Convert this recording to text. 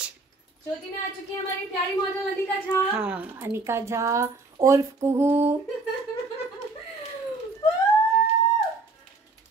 चोटी में आ चुकी है हमारी प्यारी मॉडल अनिका झा। हाँ, अनिका झा उर्फ कुहू।